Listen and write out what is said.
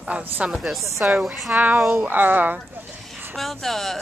Of some of this. So how? Well, the